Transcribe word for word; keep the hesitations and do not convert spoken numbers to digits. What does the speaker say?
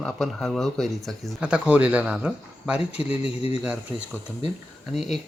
आपण हळूहळू कैरीचा किस. आता खोवलेला नारळ, बारीक चिरलेली हिरवीगार फ्रेश कोथिंबीर आणि एक.